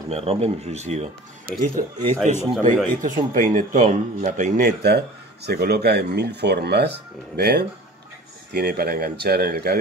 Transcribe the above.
Me rompe, me suicido. Esto es un peinetón, una peineta, se coloca en mil formas, ¿ven? Tiene para enganchar en el cabello.